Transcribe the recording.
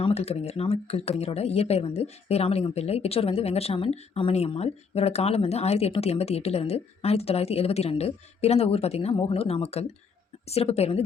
நாமக்கல் கவிஞர். நாமக்கல் கவிஞரோட இயற்பெயர் வந்து வே. ராமலிங்கம் பிள்ளை. பெற்றோர் வந்து வெங்கட்ராமன், அம்மணி அம்மாள். இவரோட காலம் வந்து 1888லேருந்து 1972. பிறந்த ஊர் பார்த்தீங்கன்னா மோகனூர், நாமக்கல். சிறப்பு பெயர் வந்து